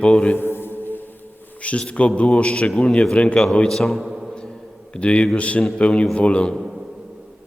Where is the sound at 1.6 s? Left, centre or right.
Left.